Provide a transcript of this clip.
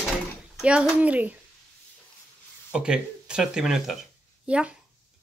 Jag är hungrig. Okej, 30 minuter. Ja.